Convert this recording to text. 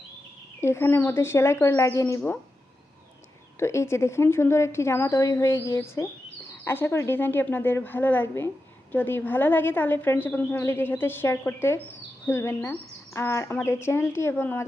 এখানের মধ্যে সেলাই করে লাগিয়ে নিব। তো এই যে দেখেন সুন্দর একটি জামা তৈরি হয়ে গিয়েছে। আশা করি ডিজাইনটি আপনাদের ভালো লাগবে। যদি ভালো লাগে তাহলে ফ্রেন্ডস এবং ফ্যামিলিদের সাথে শেয়ার করতে ভুলবেন না। আর আমাদের চ্যানেলটি এবং আমাদের